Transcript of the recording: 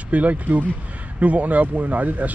Spiller i klubben, nu hvor Nørrebro United er.